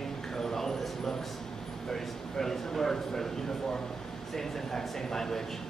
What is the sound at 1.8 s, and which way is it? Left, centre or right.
A man's voice, centre.